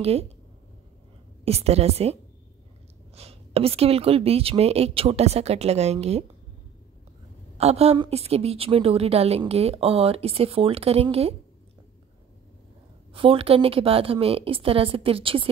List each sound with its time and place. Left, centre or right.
1.4 s a woman's voice: right
3.2 s a woman's voice: right
7.5 s a woman's voice: right
13.1 s a woman's voice: right